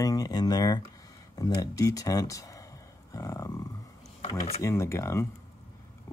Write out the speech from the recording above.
In there, and that detent, when it's in the gun,